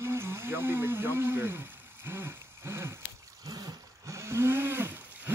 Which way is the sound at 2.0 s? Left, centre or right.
Right.